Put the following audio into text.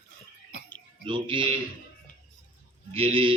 जो की गेली.